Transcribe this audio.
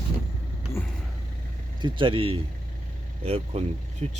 뒷자리 에어컨 스위치.